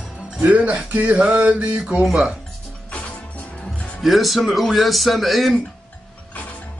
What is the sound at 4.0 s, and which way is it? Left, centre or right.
Speech, centre.